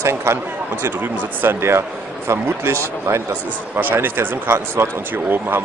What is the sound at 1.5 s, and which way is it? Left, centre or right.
Speech, right.